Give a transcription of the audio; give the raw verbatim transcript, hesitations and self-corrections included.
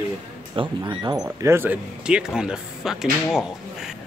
Oh my god, there's a dick on the fucking wall.